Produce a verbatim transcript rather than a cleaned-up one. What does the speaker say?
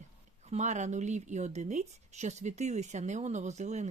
Хмара нулів і одиниць, що світилися неоново-зеленим.